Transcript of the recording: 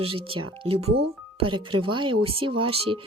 Життя. Любов перекриває усі ваші.